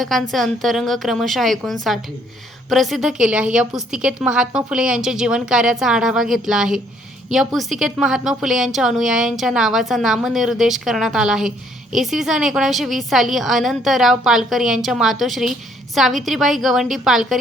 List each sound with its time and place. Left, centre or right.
0.0 s a woman's voice: centre